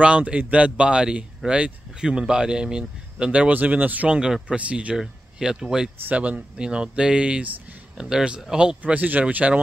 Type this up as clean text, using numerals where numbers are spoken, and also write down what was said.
Around a dead body, right? Human body, I mean. Then there was even a stronger procedure. He had to wait 7 days. And there's a whole procedure which I don't